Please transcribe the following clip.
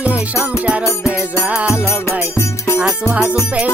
Songsarot bezal ó bái, hasu hasu prem.